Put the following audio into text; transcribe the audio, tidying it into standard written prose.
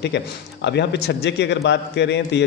ठीक है, अब यहाँ पे छज्जे की अगर बात करें तो ये